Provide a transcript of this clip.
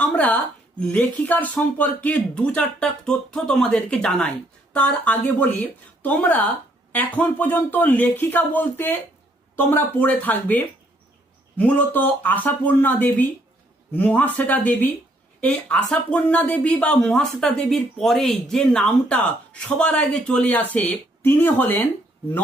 আমরা লেখিকার সম্পর্কে দু চারটা তথ্য তোমাদেরকে জানাই। তার আগে বলি, তোমরা এখন পর্যন্ত লেখিকা বলতে তোমরা পড়ে থাকবে মূলত আশাপূর্ণা দেবী, মহাশ্বেতা দেবী। এই আশাপূর্ণা দেবী বা মহাশ্বেতা দেবীর পরেই যে নামটা সবার আগে চলে আসে তিনি হলেন